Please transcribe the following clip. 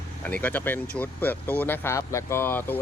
อันนี้ก็จะเป็นชุดเปลือกตู้นะครับ แล้วก็ตู้